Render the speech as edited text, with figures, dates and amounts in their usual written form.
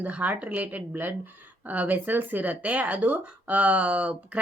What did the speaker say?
Heart related blood vessels ಇರುತ್ತೆ, ಅದು.